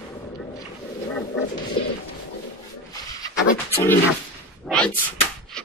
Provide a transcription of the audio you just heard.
I would turn it off, right?